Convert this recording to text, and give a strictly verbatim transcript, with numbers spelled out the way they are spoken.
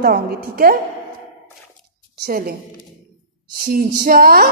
बताऊंगी, ठीक है। चलें, शीशा।